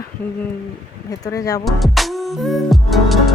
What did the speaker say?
ভেতরে যাব।